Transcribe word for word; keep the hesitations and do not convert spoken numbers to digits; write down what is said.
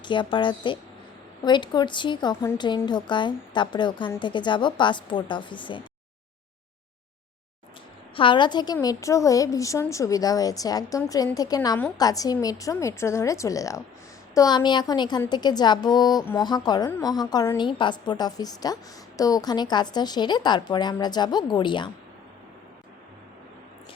টিকিয়াপাড়াতে wait করছি কখন train ঢোকায়, তারপরে ওখান থেকে যাব পাসপোর্ট অফিসে। হাওড়া থেকে মেট্রো হয়ে ভীষণ সুবিধা হয়েছে, একদম ট্রেন থেকে নামো, কাছেই মেট্রো, মেট্রো ধরে চলে যাও। তো আমি এখন এখান থেকে যাব মহাকরণ, মহাকরণেই পাসপোর্ট অফিসটা। তো ওখানে কাজটা সেরে তারপরে আমরা যাব গড়িয়া।